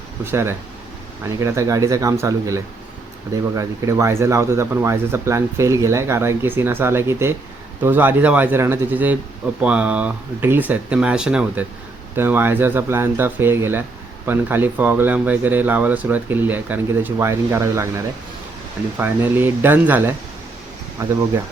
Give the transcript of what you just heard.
हुशार आहे. आणि इकडे आता गाडीचं काम चालू केलं आहे. आता हे बघा, इकडे वायझर लावत होता, पण वायझरचा प्लॅन फेल गेला आहे, कारण की सीन असा आला की तो जो आधीचा वायझर आहे ना, त्याचे जे ड्रिल्स आहेत ते मॅच नाही होत आहेत. तर वायझरचा प्लॅन तर फेल गेला आहे. पण खाली फॉग लॅम्प वगैरे लावायला सुरुवात केलेली आहे, कारण की त्याची वायरिंग करावी लागणार आहे. आणि फायनली डन झालं आहे. आता बघूया.